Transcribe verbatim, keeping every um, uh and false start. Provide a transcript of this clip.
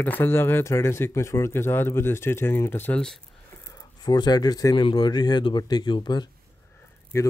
Tassels आ गए thread and sequence work के साथ with stitch hanging tassels, four sided same embroidery है दुपट्टे के ऊपर। ये।